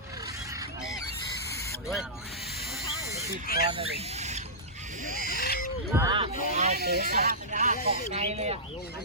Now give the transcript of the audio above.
ด้วย ติดคอนเลย เอาโป๊ก เกาะไกลเลยอ่ะ